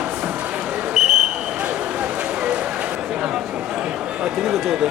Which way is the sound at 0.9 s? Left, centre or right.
Centre.